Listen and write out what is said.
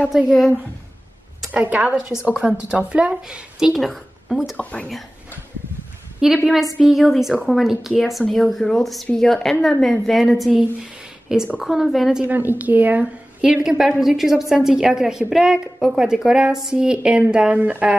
Schattige kadertjes, ook van Tout en Fleur, die ik nog moet ophangen. Hier heb je mijn spiegel, die is ook gewoon van Ikea, zo'n heel grote spiegel. En dan mijn vanity, is ook gewoon een vanity van Ikea. Hier heb ik een paar productjes op staan die ik elke dag gebruik. Ook wat decoratie en dan